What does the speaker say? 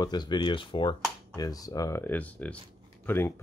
What this video is for is putting